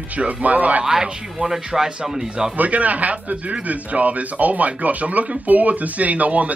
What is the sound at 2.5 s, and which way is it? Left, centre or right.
Speech, right.